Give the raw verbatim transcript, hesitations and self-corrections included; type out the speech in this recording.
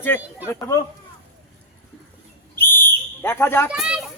দেখা যাক।